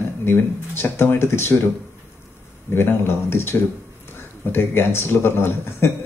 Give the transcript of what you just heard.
നിവിൻ ശക്തമായിട്ട് തിരിച്ചു വരും. നിവിനാണല്ലോ, അവൻ തിരിച്ചു വരും, മറ്റേ ഗാങ്സ്റ്ററിൽ പറഞ്ഞ പോലെ.